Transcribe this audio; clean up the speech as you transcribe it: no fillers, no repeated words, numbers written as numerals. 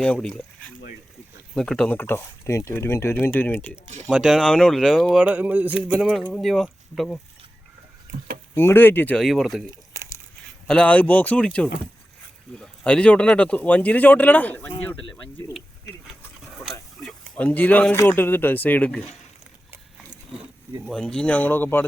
ഞാൻ പിടിക്കാം. നിൽക്കട്ടോ നിൽക്കട്ടോ, ഒരു മിനിറ്റ്, ഒരു മിനിറ്റ്, ഒരു മിനിറ്റ്, ഒരു മിനിറ്റ്. മറ്റേ അവനെ വിളിച്ചിട്ട് അവിടെ ഇവനെ വാ കേട്ടോ. ഇങ്ങോട്ട് കയറ്റി വെച്ചോ ഈ പുറത്തേക്ക്. അല്ല, ആ ബോക്സ് പിടിച്ചോ. അതിൽ ചോട്ടണ്ട കേട്ടോ. വഞ്ചിയിൽ ചോട്ടില്ലടാ. വഞ്ചിയിലും അങ്ങനെ ചോട്ടരുത് കേട്ടോ. സൈഡിക്ക് വഞ്ചി ഞങ്ങളൊക്കെ പാടെ.